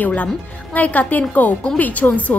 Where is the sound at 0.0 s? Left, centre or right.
Left.